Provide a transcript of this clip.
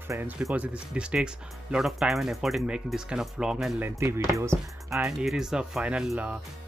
Friends, because this takes a lot of time and effort in making this kind of long and lengthy videos. And here is the final.